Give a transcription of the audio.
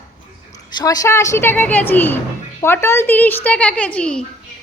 শশা 80 টাকা কেজি, পটল 30 টাকা কেজি।